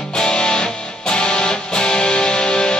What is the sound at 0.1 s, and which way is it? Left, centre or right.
Music, left.